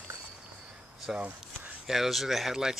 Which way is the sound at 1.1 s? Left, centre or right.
Centre.